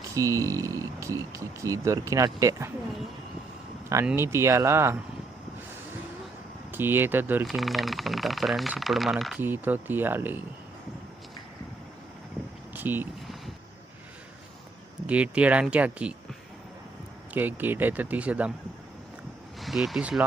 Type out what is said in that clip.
Key key key key దొరికినట్టే. అన్నీ తీయాలా? Key అయితే దొరికింది అనుకుంటా ఫ్రెండ్స్. ఇప్పుడు మనం కీతో తీయాలి. కీ గేట్ తీయడానికి ఆ key. Okay, gate అయితే తీసేద్దాం. Gate is lock.